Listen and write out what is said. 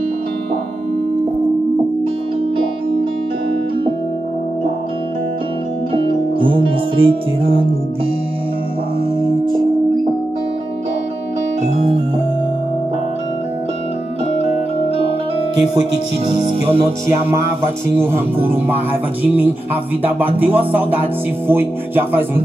Gomes Freiteira no beat. Quem foi que te disse que eu não te amava? Tinha um rancor, uma raiva de mim. A vida bateu, a saudade se foi. Já faz um